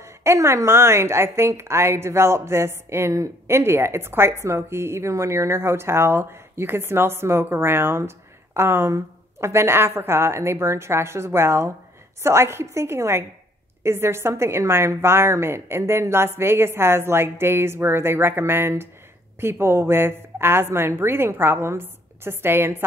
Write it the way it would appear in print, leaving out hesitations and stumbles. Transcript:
In my mind, I think I developed this in India. It's quite smoky. Even when you're in your hotel, you can smell smoke around. I've been to Africa and they burn trash as well. So I keep thinking, like, is there something in my environment? And then Las Vegas has like days where they recommend people with asthma and breathing problems to stay inside.